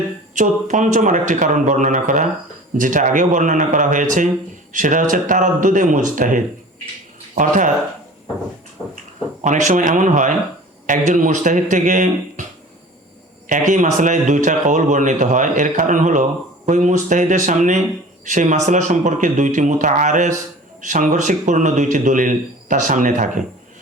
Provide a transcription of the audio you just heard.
পঞ্চম আরেকটি কারণ বর্ণনা করা, যেটা আগেও বর্ণনা করা হয়েছে, সেটা হচ্ছে তারাদ্দুদে মুজতাহিদ। অর্থাৎ অনেক সময় এমন হয় একজন মুজতাহিদ থেকে একই মাসলায় দুইটা কওল বর্ণিত হয়। এর কারণ হলো ওই মুজতাহিদের সামনে সেই মাসলা সম্পর্কে দুইটি মুতাআরেজ সাংঘর্ষিকপূর্ণ দুইটি দলিল তার সামনে থাকে।